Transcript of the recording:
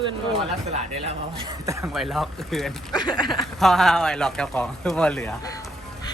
ลักษณะได้แล้วมาตั้งไว้ล็อกอื่น เพราะว่าไว้ล็อกเจ้าของคือบ่เหลือ